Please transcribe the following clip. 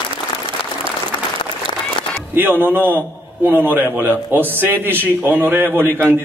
Io non ho un onorevole, ho 16 onorevoli candidati.